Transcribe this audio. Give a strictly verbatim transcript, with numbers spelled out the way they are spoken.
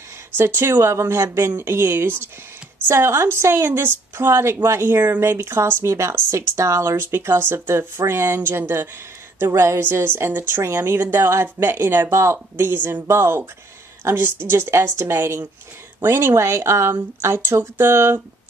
So two of them have been used. So I'm saying this product right here maybe cost me about six dollars because of the fringe and the, the roses and the trim, even though I've met, you know, bought these in bulk. I'm just, just estimating. Well, anyway, um, I took the